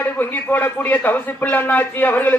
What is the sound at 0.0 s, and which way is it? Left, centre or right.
Speech, left.